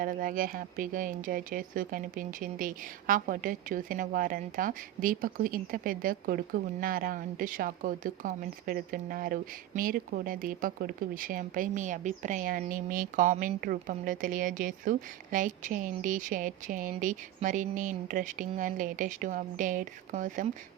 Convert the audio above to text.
సరదాగా హ్యాపీగా ఎంజాయ్ చేస్తూ కనిపించింది. ఆ ఫొటోస్ చూసిన వారంతా దీపకు ఇంత పెద్ద కొడుకు ఉన్నారా అంటూ షాక్ అవుతూ కామెంట్స్ పెడుతున్నారు. మీరు కూడా దీప కొడుకు విషయంపై మీ అభిప్రాయాన్ని మీ కామెంట్ రూపంలో తెలియజేస్తూ లైక్ చేయండి, షేర్ చేయండి. మరిన్ని interesting and latest updates కోసం.